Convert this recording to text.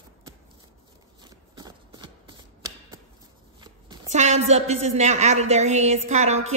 Time's up. This is now out of their hands. Caught on camera.